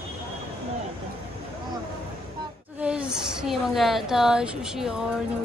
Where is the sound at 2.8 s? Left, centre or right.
Centre.